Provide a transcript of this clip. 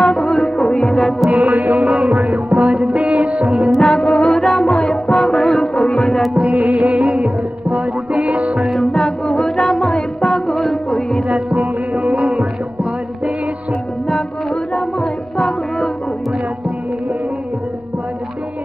পাগল কইরাছে, পরদেশি নাগর আমায় পাগল কইরাছে, পরদেশি নাগর আমায় পাগল কইরাছে, পরদেশি নাগর আমায় পাগল কইরাছে।